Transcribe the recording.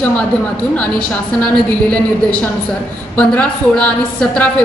माध्यमातून आणि शासनानं दिलेल्या निर्देशानुसार 15, 16 आणि 17.